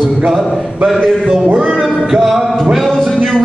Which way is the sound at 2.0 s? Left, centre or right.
Centre.